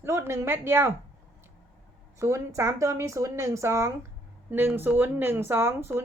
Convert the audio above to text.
รูด1เม็ดเดียว0 3ตัวมี0 1 2 1 0 1 2 0